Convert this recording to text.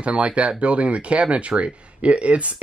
like that, building the cabinetry. It's